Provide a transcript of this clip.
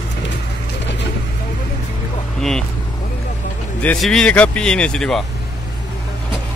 JCBꯁꯦ ꯈꯔ ꯄꯤꯛꯏꯅꯦ ꯁꯤꯗꯤꯀꯣ꯫